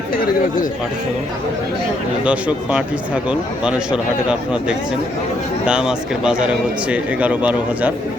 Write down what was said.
পাটি ছাগল। দর্শক, পাটি ছাগল বানেশ্বর হাটের আপনারা দেখছেন, দাম আজকের বাজারে হচ্ছে 11-12 হাজার।